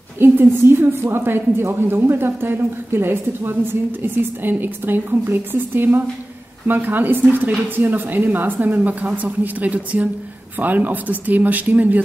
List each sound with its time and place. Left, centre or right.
0.2 s a woman's voice: right